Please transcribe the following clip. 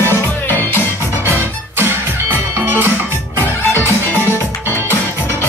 (no speech)